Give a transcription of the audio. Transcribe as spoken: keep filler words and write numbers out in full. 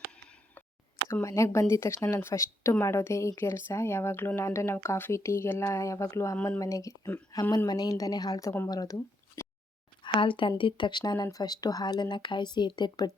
So ಮನೆಗೆ ಬಂದಿದ ತಕ್ಷಣ ನಾನು ಫಸ್ಟು ಮಾಡೋದೇ ಈ ಕೆಲಸ ಯಾವಾಗಲೂ. ಅಂದರೆ ನಾವು ಕಾಫಿ ಟೀಗೆಲ್ಲ ಯಾವಾಗಲೂ ಅಮ್ಮನ ಮನೆಗೆ ಅಮ್ಮನ ಮನೆಯಿಂದನೇ ಹಾಲು ತೊಗೊಂಬರೋದು. ಹಾಲು ತಂದಿದ್ದ ತಕ್ಷಣ ನಾನು ಫಸ್ಟು ಹಾಲನ್ನು ಕಾಯಿಸಿ ಎತ್ತಿಟ್ಬಿಡ್ತೀನಿ.